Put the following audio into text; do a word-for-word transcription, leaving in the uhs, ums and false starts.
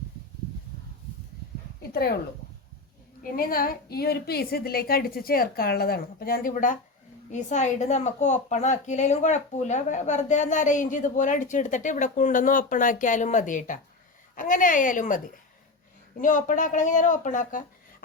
ഇത്രയേ ഉള്ളൂ. ഇനി ഞാൻ ഈ ഒരു പീസ് ഇതിലേക്ക് അടിച്ച് ചേർക്കാനുള്ളതാണ്. അപ്പം ഞാൻ ഇവിടെ ഈ സൈഡ് നമുക്ക് ഓപ്പൺ ആക്കിയില്ലെങ്കിലും കുഴപ്പമില്ല. വെറുതെ ഒന്ന് അരയിഞ്ച് ഇതുപോലെ അടിച്ചെടുത്തിട്ട് ഇവിടെ കൊണ്ടുവന്ന് ഓപ്പൺ ആക്കിയാലും മതി കേട്ടാ. അങ്ങനെ ആയാലും മതി. ഇനി ഓപ്പൺ ആക്കണമെങ്കിൽ ഞാൻ ഓപ്പൺ ആക്കാം.